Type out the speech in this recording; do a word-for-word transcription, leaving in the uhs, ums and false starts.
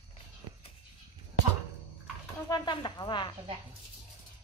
Không quan tâm đảo à?